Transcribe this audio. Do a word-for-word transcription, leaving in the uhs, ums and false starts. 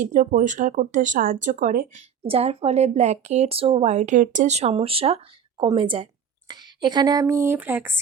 ছিদ্র পরিষ্কার করতে সাহায্য করে, যার ফলে ব্ল্যাকহেডস ও হোয়াইট হেডসের সমস্যা কমে যায়। এখানে আমি ফ্ল্যাক্স।